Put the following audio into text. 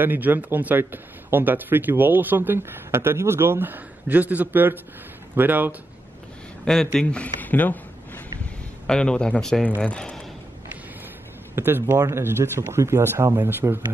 Then he jumped on site on that freaky wall or something, and then he was gone, just disappeared without anything, you know? I don't know what the heck I'm saying, man. But this barn is just so creepy as hell, man, I swear to God.